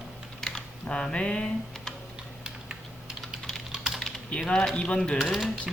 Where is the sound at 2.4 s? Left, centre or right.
Centre.